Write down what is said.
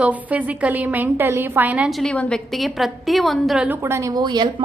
So physically, mentally, financially ಒಂದು ವ್ಯಕ್ತಿಗೆ ಪ್ರತಿ ಒಂದರಲ್ಲೂ ಕೂಡ ನೀವು ಹೆಲ್ಪ್.